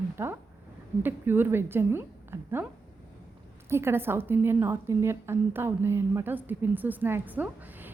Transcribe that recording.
అంటే pure veg అని అర్థం. ఇక్కడ south Indian, north Indian అంతా ఉన్నాయన్నమాట. Tiffins, snacks.